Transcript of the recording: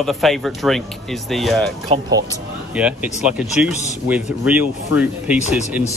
The favourite drink is the kompot. Yeah, it's like a juice with real fruit pieces inside.